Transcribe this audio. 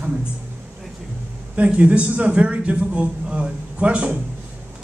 Thank you. Thank you. This is a very difficult question.